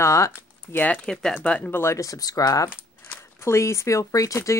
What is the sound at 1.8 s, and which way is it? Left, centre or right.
Speech, left.